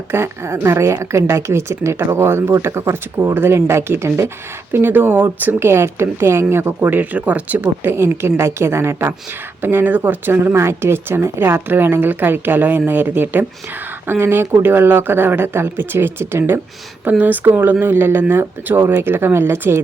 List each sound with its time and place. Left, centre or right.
0.1 s a woman's voice: right
4.7 s a woman's voice: right
5.5 s a woman's voice: right
6.7 s speech: right
7.9 s a woman's voice: right
9.6 s a woman's voice: right
10.5 s a woman's voice: right
17.1 s a woman's voice: right